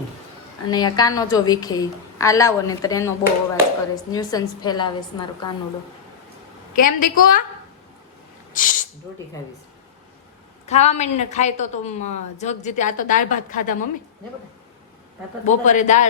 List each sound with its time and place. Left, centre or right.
0.7 s a woman's voice: centre
6.7 s a woman's voice: left
8.5 s speech: left
10.7 s a woman's voice: left
15.4 s a woman's voice: left